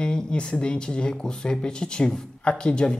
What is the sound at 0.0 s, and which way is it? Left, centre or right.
Speech, left.